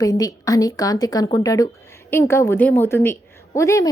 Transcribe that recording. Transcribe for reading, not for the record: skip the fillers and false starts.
అని కార్తీక్ అనుకుంటాడు. ఇంకా ఉదయం అవుతుంది. ఉదయం.